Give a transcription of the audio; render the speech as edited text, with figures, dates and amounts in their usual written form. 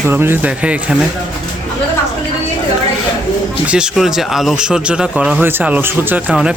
আমি যদি দেখাই এখানে বিশেষ করে যে আলোকসজ্জাটা করা হয়েছে, আলোকসজ্জার কারণে।